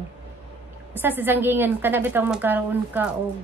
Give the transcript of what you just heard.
Basta sa janggingan kana bitong magkaroon ka og.